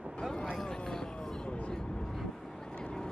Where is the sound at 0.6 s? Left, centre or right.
Centre.